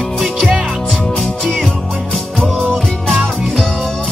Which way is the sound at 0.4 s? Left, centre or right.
Right.